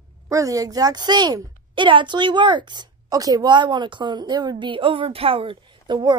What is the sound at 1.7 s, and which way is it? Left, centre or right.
A woman's voice, right.